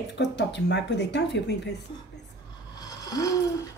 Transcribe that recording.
Got top to my put it down for you.